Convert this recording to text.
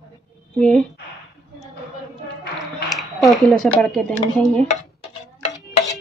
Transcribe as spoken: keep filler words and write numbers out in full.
ये पाव किलो से बढ़ के दही है ये।